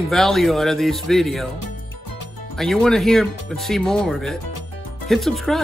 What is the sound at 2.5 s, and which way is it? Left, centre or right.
Speech, centre.